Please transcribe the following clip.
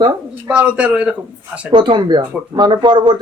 12-13 এরকম আশা করি। প্রথম বিয়ান, মানে পরবর্তী।